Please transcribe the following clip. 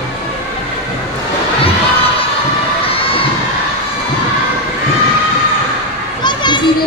Proceeding.